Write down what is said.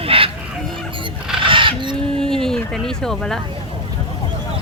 นี่ตอนนี้โฉบมาแล้ว